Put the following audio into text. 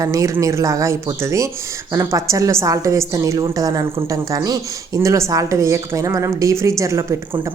నీరు నీరులాగా అయిపోతుంది. మనం పచ్చళ్ళలో సాల్ట్ వేస్తే నిలువ ఉంటుందని అనుకుంటాం, కానీ ఇందులో సాల్ట్ వేయకపోయినా మనం డీ ఫ్రీజర్లో పెట్టుకుంటాం.